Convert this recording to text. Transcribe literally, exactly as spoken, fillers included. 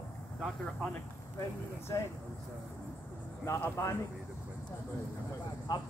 Doctor Anakwenze na Abani.